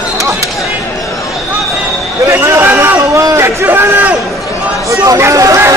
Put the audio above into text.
Get your head out! Get your head out! Get your head